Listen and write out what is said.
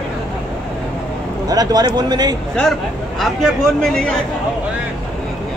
अरे तुम्हारे फोन में नहीं। सर, आपके फोन में नहीं है।